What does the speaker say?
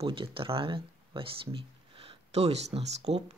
Будет равен 8. То есть на скобку.